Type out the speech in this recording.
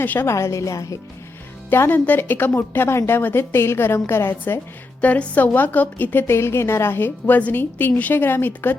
अशा वाळलेल्या आहे. त्यानंतर एका मोठ्या भांड्यामध्ये तेल गरम करायचं आहे. तर 1.25 कप इथे तेल घेणार आहे. वजनी 300 ग्रॅम इतकं.